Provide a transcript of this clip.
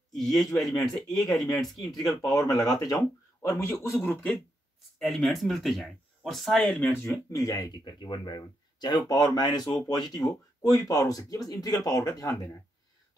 ये जो एलिमेंट्स है, एक एलिमेंट्स की इंटीग्रल पावर में लगाते जाऊं और मुझे उस ग्रुप के एलिमेंट्स मिलते जाएं और सारे एलिमेंट्स जो है मिल जाएं एक एक करके, one by one, चाहे वो पावर माइनस हो, पॉजिटिव हो, कोई भी पावर हो सकती है, बस इंटीग्रल पावर का ध्यान देना है।